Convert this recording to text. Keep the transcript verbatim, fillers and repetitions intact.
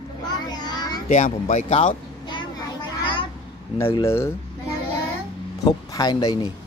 ទាំងប្រាំបីកោដនៅលើភពផែនដីនេះ។